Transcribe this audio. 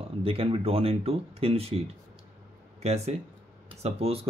They can be drawn into thin sheet. कैसे? Suppose.